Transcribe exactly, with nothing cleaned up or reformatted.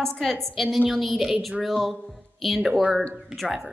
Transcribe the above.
Crosscuts, and then you'll need a drill and or driver.